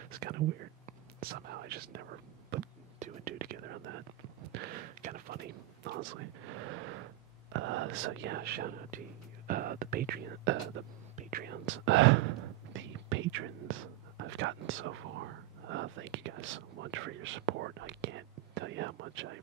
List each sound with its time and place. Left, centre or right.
0.0 s whispering: right
7.5 s speech: right